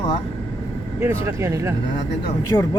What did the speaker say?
Ha? Yan ang sinakyan nila. Dala natin to. Sure ba?